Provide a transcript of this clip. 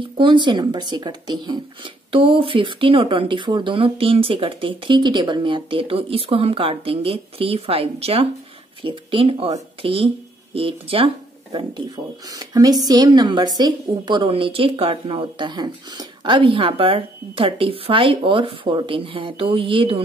कौन से नंबर से कटते हैं, तो 15 और 24 दोनों 3 से कटते हैं, 3 की टेबल में आते हैं, तो इसको हम काट देंगे। 3 5 जा 15 और 3 8 जा 24। हमें सेम नंबर से ऊपर और नीचे काटना होता है। अब यहाँ पर 35 और 14 है, तो ये दोनों।